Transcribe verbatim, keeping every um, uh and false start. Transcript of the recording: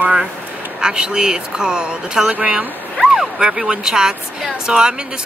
Or actually it's called Telegram, where everyone chats. So I'm in this